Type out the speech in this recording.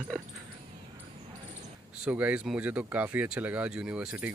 So guys, मुझे तो काफ़ी अच्छा लगा आज यूनिवर्सिटी।